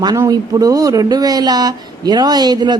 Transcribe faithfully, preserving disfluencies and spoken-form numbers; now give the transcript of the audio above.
మనం ఇప్పుడు రెండు వేల ఇరవై ఐదులో.